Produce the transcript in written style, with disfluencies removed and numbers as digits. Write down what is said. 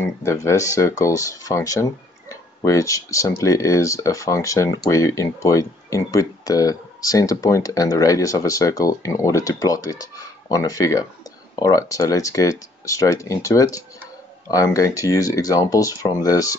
The viscircles function, which simply is a function where you input the center point and the radius of a circle in order to plot it on a figure. Alright, so let's get straight into it. I'm going to use examples from this